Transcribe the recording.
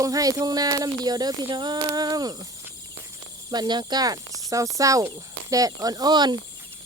งไฮ่ท่งนาน้ำเดียวเด้อพี่น้อง บรรยากาศเศร้าๆ แดดอ่อนๆ